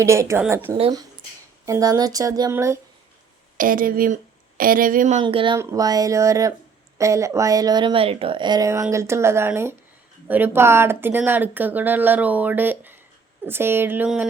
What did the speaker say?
Video ആയിട്ട് വന്നിട്ടുണ്ട്. എന്താണെന്ന് വെച്ചാൽ നമ്മൾ എരവിമംഗലം വയലോരം വരെ കേട്ടോ. എരവിമംഗലത്തുള്ളതാണ്. ഒരു പാടത്തിന്റെ നടുക്ക കൂടെ ഉള്ള റോഡ് സൈഡിലും ഇങ്ങനെ.